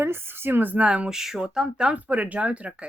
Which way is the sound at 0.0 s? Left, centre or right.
Right.